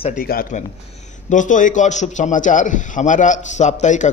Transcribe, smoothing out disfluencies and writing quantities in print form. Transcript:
सटीक आकलन। दोस्तों, एक और शुभ समाचार, हमारा साप्ताहिक।